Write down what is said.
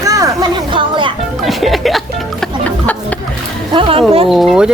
เหมือนถังทองเลยอ่ะ โอ้โห